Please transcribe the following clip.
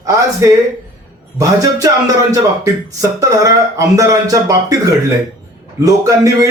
आज हे भाजपच्या आमदारांच्या बाबतीत, सत्ताधारा आमदारांच्या बाबतीत घडलंय. लोकांनी वेळ.